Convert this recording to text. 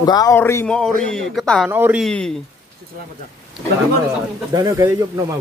Enggak ori, mau ori, ketahan ori. Selamat. Dan kayak yuk no mau.